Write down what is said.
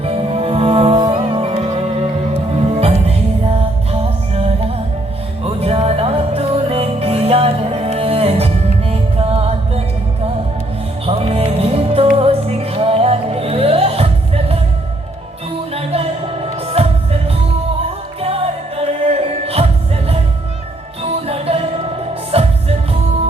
अंधेरा था सारा, उजाला तूने किया रे। जीने का तरीका हमें भी तो सिखाया रे। हमसे लड़ तू न डर, सबसे तू प्यार कर। हमसे लड़ तू न डर, सबसे तू।